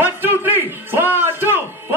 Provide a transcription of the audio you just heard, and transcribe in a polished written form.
1, 2, 3, 1, 2.